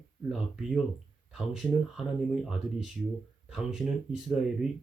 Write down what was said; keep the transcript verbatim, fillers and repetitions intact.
랍비여, 당신은 하나님의 아들이시요 당신은 이스라엘의.